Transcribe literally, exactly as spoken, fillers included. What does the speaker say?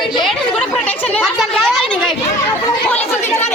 Ladies కూడా protection లేదు. పోలీసులు.